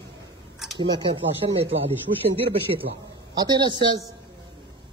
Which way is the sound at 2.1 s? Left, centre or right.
Right.